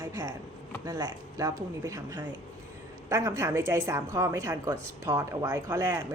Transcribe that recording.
แพนนั่นแหละ แล้วพรุ่งนี้ไปทำให้ ตั้งคำถามในใจ 3 ข้อไม่ทันกด pause เอาไว้ข้อแรก